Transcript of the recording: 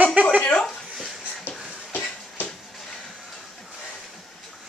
Putting it up.